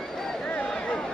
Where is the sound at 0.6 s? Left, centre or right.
Left.